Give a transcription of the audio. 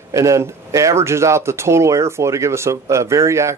And then averages out the total airflow to give us a very